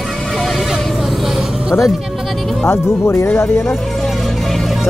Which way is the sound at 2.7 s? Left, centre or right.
Left.